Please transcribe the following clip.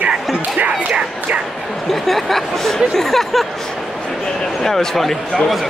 That was funny. That was a